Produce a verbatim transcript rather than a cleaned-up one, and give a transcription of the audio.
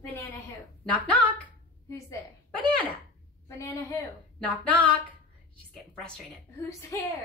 Banana who? Knock, knock. Who's there? Banana. Banana who? Knock, knock. She's getting frustrated. Who's there?